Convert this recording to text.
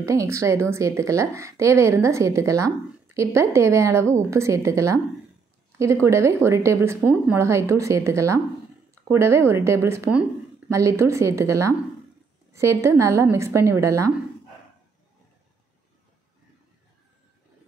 Extra எதுவும் சேர்த்துக்கல, தேவை இருந்தால் சேர்த்துக்கலாம். இப்போ தேவையான அளவு உப்பு சேர்த்துக்கலாம். இது கூடவே 1 டேபிள் ஸ்பூன் மிளகாய்த்தூள் சேர்த்துக்கலாம். கூடவே 1 டேபிள் ஸ்பூன் மல்லித்தூள் சேர்த்துக்கலாம். சேர்த்து நல்லா மிக்ஸ் பண்ணி விடலாம்.